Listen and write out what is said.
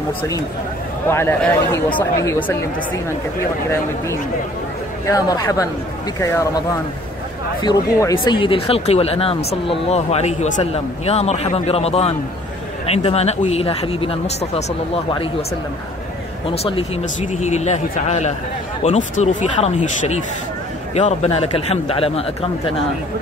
المرسلين وعلى آله وصحبه وسلم تسليما كثيرا إلى يوم الدين. يا مرحبا بك يا رمضان في ربوع سيد الخلق والأنام صلى الله عليه وسلم. يا مرحبا برمضان عندما نأوي إلى حبيبنا المصطفى صلى الله عليه وسلم ونصلي في مسجده لله تعالى ونفطر في حرمه الشريف. يا ربنا لك الحمد على ما أكرمتنا.